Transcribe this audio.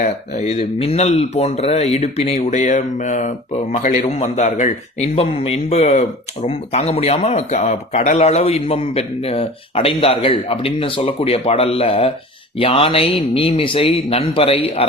இது மின்னல் போன்ற இடுப்பினை உடைய மகளிரும் வந்தார்கள். இன்ப ரொம்ப தாங்க முடியாம கடல் அளவு இன்பம் அடைந்தார்கள் அப்படின்னு சொல்லக்கூடிய பாடல்ல யானை மீமிசை நண்பறை.